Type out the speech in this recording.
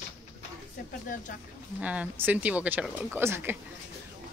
Se perde la giacca. Sentivo che c'era qualcosa che.